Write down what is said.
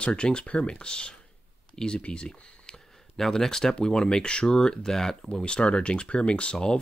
That's our Jinx Pyraminx. Easy peasy. Now the next step, we want to make sure that when we start our Jinx Pyraminx solve,